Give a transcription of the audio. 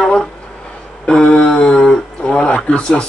Voilà, que ça.